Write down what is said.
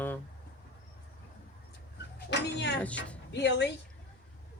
У меня Бачите? Белый.